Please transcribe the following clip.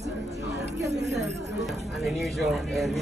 An unusual.